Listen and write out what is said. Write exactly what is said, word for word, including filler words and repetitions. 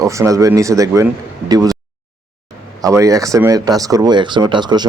Option আসবে, নিচে দেখবেন ডিপোজিট। আবার এই এক্সএমে টাচ করবো। এক্সএমে টাচ করার।